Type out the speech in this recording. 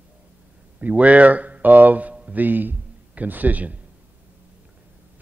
Beware of the concision.